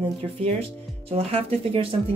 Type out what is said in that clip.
interferes, so I'll have to figure something